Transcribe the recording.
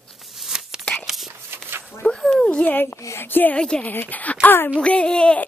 Got it. Woohoo! Yeah, yeah, yeah. I'm rich.